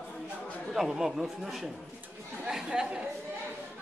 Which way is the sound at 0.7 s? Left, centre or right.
Centre.